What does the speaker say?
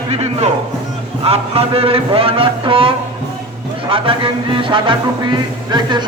নেতৃবৃন্দ, আপনাদের এই বর্ণাঢ্য সাদা গেঞ্জি সাদা টুপি দেখে।